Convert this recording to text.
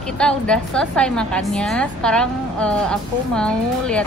Kita udah selesai makannya. Sekarang aku mau lihat.